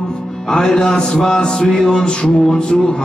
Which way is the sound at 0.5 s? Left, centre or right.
Centre.